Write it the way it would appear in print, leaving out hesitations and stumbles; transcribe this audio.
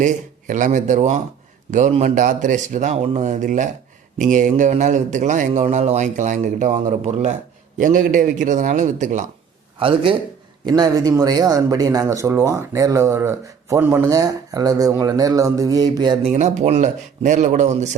எல்லாமே தருவோம். Government authorised தான், ஒன்றும் இது இல்லை. நீங்கள் எங்கே வேணாலும் விற்றுக்கலாம், எங்கே வேணாலும் வாங்கிக்கலாம். எங்ககிட்ட வாங்குகிற பொருளை எங்ககிட்டே விற்கிறதுனாலும் விற்றுக்கலாம். அதுக்கு என்ன விதிமுறையோ அதன்படி நாங்கள் சொல்லுவோம். நேரில் ஒரு ஃபோன் பண்ணுங்கள், அல்லது உங்களை நேரில் வந்து விஐபியாக இருந்தீங்கன்னா ஃபோனில் நேரில் கூட வந்து.